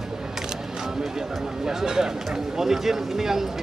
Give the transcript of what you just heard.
Media tanamnya. Mohon izin, ini yang.